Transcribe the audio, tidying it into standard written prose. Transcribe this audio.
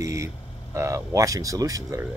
The washing solutions that are there.